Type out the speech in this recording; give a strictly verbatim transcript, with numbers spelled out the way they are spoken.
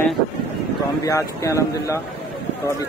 तो हम भी आ चुके हैं अल्हम्दुलिल्लाह। तो अभी।